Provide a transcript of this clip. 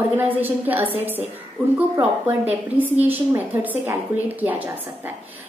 Organisation के assets है उनको proper depreciation method से कैलकुलेट किया जा सकता है।